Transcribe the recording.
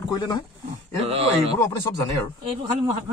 কৰিলে নহয়, এইবোৰো আপুনি চব জানে আৰু। এইটো খালি মোৰ হাতখন।